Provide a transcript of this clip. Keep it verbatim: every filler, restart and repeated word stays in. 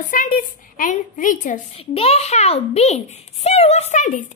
Scientists and researchers. There have been several scientists.